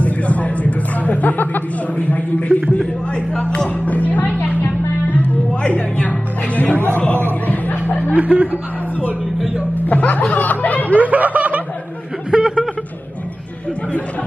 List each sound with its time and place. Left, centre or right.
0.0 s speech: left
3.3 s music: left
3.8 s music: left
8.2 s chuckle: right
9.8 s snicker: left
11.0 s snicker: right
12.3 s a sound: right